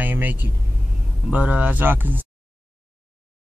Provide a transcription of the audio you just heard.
I ain't make it. But as y'all can